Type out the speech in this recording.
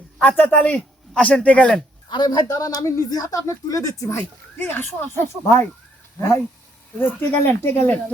আচ্ছা তাহলে আসেন, টেকালেন। আরে ভাই দাঁড়ান, আমি নিজে হাতে আপনাকে তুলে দিচ্ছি ভাই। এই আসো আসো আসো। ভাই ভাই টেকালেন টেকালেন।